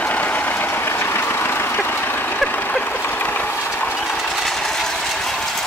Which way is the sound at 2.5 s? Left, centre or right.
Left.